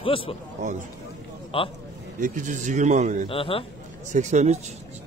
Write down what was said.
Коесузбу? Азыр. А? 220 менен. 83.